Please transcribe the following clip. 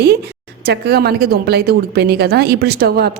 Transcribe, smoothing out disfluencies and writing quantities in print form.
చక్కగా మనకి దుంపలు అయితే ఉడికిపోయినాయి కదా. ఇప్పుడు స్టవ్ ఆఫ్.